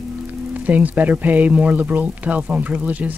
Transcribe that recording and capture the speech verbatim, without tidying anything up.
things, better pay, more liberal telephone privileges.